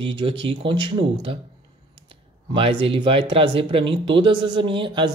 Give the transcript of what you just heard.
Vídeo aqui e continuo, tá? Mas ele vai trazer para mim todas as